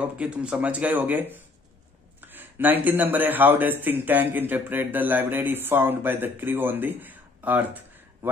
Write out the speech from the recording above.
Hope कि तुम समझ गए होगे। 19 number है, how does think tank interpret the library found by the crew on the earth?